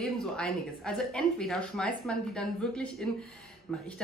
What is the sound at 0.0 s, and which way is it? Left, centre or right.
A woman's voice, centre.